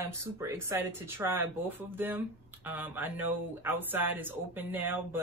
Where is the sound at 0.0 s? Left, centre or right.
Centre.